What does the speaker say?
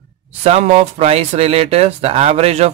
Sum of price relatives, the average of